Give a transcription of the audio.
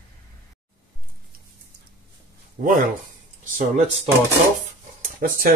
Well, so let's start off. Let's turn